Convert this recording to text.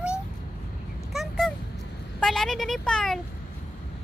Come, come. Parl, ari diri, Parl.